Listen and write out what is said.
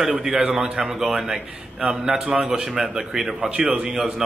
Started with you guys a long time ago, and like not too long ago, she met the creator of Hot Cheetos. You guys know.